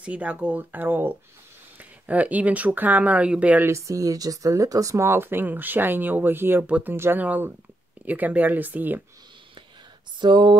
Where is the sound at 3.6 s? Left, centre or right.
Right.